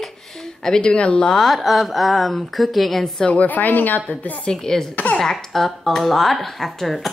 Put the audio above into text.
I've been doing a lot of cooking, and so we're finding out that the sink is backed up a lot after.